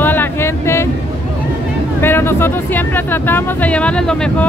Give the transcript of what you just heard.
Toda la gente, pero nosotros siempre tratamos de llevarles lo mejor.